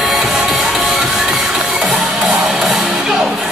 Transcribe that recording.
(no speech)